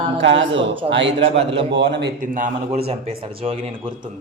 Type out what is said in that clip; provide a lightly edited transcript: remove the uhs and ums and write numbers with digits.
కాదు, హైదరాబాద్ లో బోనం ఎత్తింది ఆమెను కూడా చంపేశాడు జోగి, నేను గుర్తుంది.